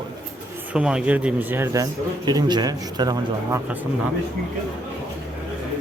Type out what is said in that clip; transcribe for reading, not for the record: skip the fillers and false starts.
Suma girdiğimiz yerden girince şu telefoncuların arkasından.